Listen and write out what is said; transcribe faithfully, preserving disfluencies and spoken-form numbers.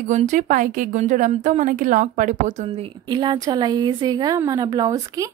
గుంజి పైకి గుంజడంతో మనకి లాక్ పడిపోతుంది. ఇలా చాలా ఈజీగా మన బ్లౌజ్కి.